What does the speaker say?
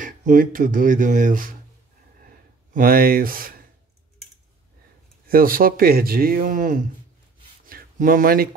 Muito doido mesmo. Mas eu só perdi uma manicure.